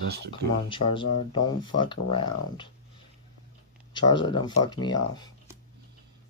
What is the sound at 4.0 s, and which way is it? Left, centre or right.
Speech, centre.